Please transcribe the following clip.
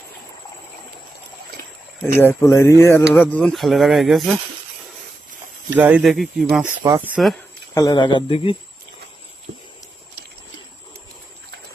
এই যে পোলারি আর ওরা দুজন খালের আগায় গেছে, যাই দেখি কি মাছ পাচ্ছে খালের আগার দিকে।